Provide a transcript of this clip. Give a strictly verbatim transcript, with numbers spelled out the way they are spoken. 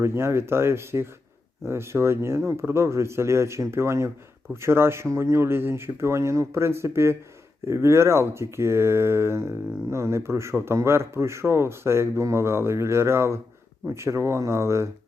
Дня, вітаю всіх. Е, Сьогодні, ну, продовжується Ліга Чемпіонів. По вчорашньому дню Лізі Чемпіонів, ну, в принципі, Вільяреал тільки е, ну, не пройшов. Там верх пройшов, все як думали, але Вільяреал, ну, червона, але.